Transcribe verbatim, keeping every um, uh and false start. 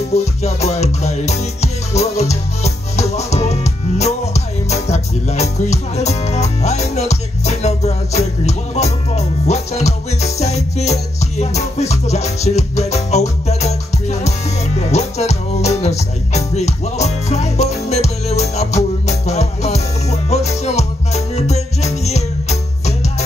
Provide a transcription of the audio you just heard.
Butcher boy by the gate. No, I'm a tacky like queen. I no check for no grass or green. Watch I know it's time for a change. Jack children out of that green. Watch I know we no sight to read. But me belly when I pull me pipe man. Hush your mouth, man, me brethren here.